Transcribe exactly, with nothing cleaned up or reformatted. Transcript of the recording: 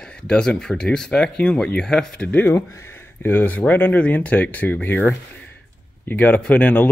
Doesn't produce vacuum. What you have to do is right under the intake tube here, you gotta put in a